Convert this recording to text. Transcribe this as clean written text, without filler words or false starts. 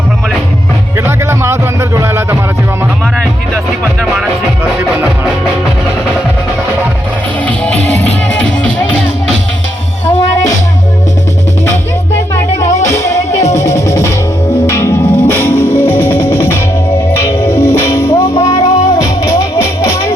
ફળ મળે છે. કેટલા કેટલા માણસો અંદર જોડાયેલા તમારા સેવામાં? અમારા અહીંથી 10થી 15 માણસ છે. 10થી 15 માણસ. અમારે યોગેશભાઈ માટે ગાવું અત્યારે કે ઓ મારો.